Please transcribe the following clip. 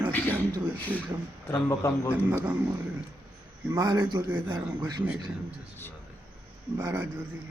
Trimbakam Gautam. Himalaya तो केदारम घुसमेशम 12 ज्योतिर्लिंग।